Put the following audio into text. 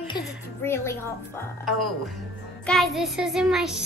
Because it's really hot for her. Oh. Guys, this is in my